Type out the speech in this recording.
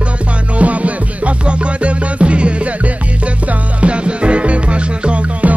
Up and no wobble. Some of them a say that they need them sound that they me mash it up.